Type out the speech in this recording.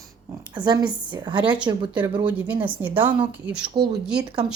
Замість гарячих бутербродів і на сніданок, і в школу діткам.